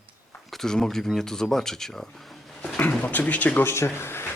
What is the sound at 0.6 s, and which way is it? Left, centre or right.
Speech, centre.